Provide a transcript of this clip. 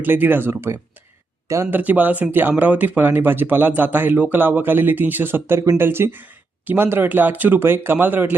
भेटले 1500 रुपये. त्यानंतरची बाजार समिती अमरावती फळ आणि भाजीपाला जात आहे. लोकल आवक आलेली 370 क्विंटलची. किमान दर भेटले 800 रुपये, कमाल दर भेटले.